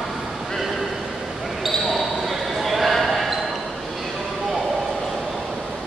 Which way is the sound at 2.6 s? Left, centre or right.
Centre.